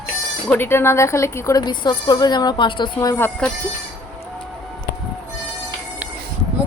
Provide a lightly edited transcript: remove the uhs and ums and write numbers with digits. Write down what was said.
ঘড়িটা না দেখালে কি করে বিশ্বাস করবে যে আমরা 5টার সময় ভাত খাচ্ছি?